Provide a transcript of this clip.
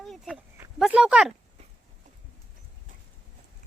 बस लवकर.